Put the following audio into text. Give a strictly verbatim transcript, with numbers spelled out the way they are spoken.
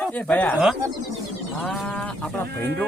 એ ભયા, હા, આપણા ભાઈનો.